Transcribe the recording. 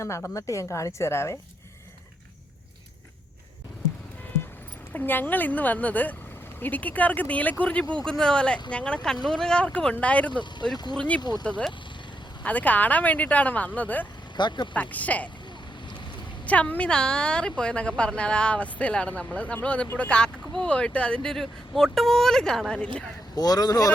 നടന്നിട്ട് ഞാൻ കാണിച്ചു തരാവേ. അപ്പം ഞങ്ങൾ ഇന്ന് വന്നത് ഇടുക്കിക്കാർക്ക് നീലക്കുറിഞ്ഞി പൂക്കുന്നത് പോലെ ഞങ്ങളെ കണ്ണൂരുകാർക്കും ഉണ്ടായിരുന്നു ഒരു കുറിഞ്ഞി പൂത്തത്. അത് കാണാൻ വേണ്ടിയിട്ടാണ് വന്നത്. പക്ഷേ ചമ്മി നാറിപ്പോയെന്നൊക്കെ പറഞ്ഞാൽ ആ അവസ്ഥയിലാണ് നമ്മൾ വന്നപ്പോൾ ഇവിടെ കാക്കക്ക് പോയിട്ട് അതിന്റെ ഒരു മൊട്ട് പോലും കാണാനില്ല. ഓരോന്നിനും.